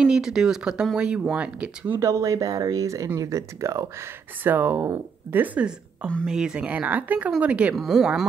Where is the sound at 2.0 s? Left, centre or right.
Right.